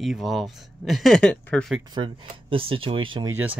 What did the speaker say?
Evolved. Perfect for the situation we just